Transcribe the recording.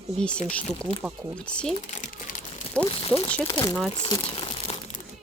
8 штук в упаковці по 114.